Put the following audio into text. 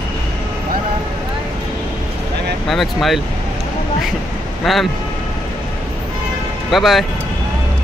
Ma'am एक smile. Ma'am bye bye.